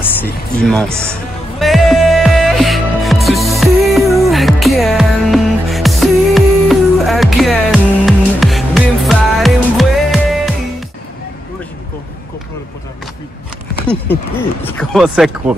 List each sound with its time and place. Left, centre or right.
0.0 s speech: centre
1.6 s music: centre
13.8 s speech: centre